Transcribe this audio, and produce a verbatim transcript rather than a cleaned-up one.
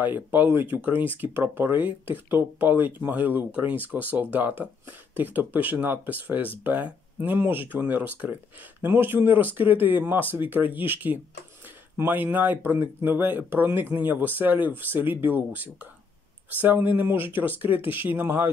Палить українські прапори, тих, хто палить могили українського солдата, тих, хто пише надпис Ф С Б, не можуть вони розкрити. Не можуть вони розкрити масові крадіжки майна і проникнення в оселі в селі Білоусівка. Все вони не можуть розкрити, ще й намагаються.